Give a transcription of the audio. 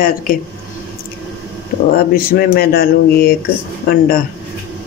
के। तो अब इसमें मैं डालूँगी एक अंडा।